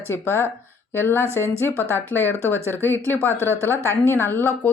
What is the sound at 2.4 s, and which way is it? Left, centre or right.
Speech, right.